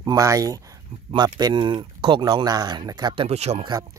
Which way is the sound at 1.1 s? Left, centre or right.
Right.